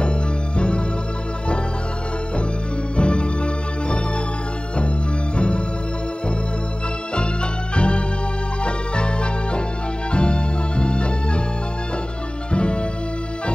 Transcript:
(no speech)